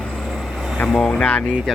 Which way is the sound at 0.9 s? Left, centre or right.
Centre.